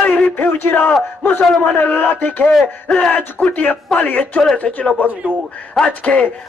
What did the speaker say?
রিফিউজিরা মুসলমানের লাথি খেয়ে লেজ গুটিয়ে পালিয়ে চলে এসেছিল বন্ধু। আজকে।